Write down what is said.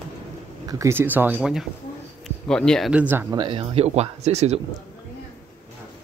Cực kỳ xịn sò các bác nhé. Gọn nhẹ, đơn giản mà lại hiệu quả, dễ sử dụng.